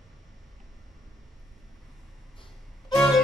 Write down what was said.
(no speech)